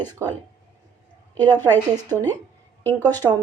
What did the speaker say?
చేసుకోవాలి. ఇలా ఫ్రై చేస్తూనే ఇంకో స్టవ్.